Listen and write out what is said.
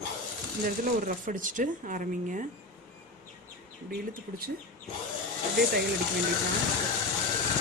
இந்த இடத்துல ஒரு ரஃப் அடிச்சுட்டு ஆரம்பிங்க. இப்படி இழுத்து பிடிச்சி அப்படியே தையல் அடிக்க வேண்டியதுதான்.